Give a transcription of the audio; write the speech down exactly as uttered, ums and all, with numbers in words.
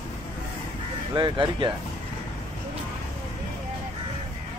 இல்லை கறிக்க.